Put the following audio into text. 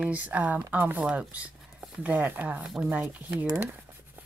These envelopes that we make here.